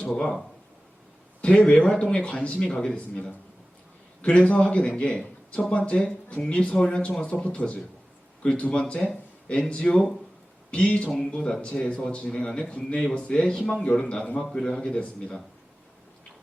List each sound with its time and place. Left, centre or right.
0.1 s speech: centre
1.4 s a man's voice: left
8.8 s speech: centre
14.1 s speech: left
14.3 s speech: centre